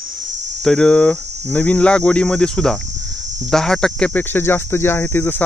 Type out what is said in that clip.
तर नवीन लागवडीमध्ये सुद्धा 10% जास्त जे आहे ते जसं.